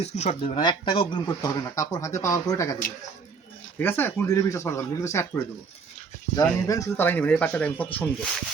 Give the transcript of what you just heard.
Screenshot দেবেন, আর এক টাকা অগ্রিম করতে হবে না, কাপড় হাতে পাওয়ার পরে টাকা দেবেন, ঠিক আছে? কোন ডেলিভারি চার্জ পাঠাবেন, ডেলিভারি অ্যাড করে দেবো। যারা নেবেন শুধু তারাই নেবেন। এই পাটটা দেখেন কত সুন্দর।